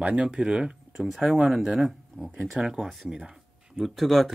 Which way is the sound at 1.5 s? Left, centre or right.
Centre.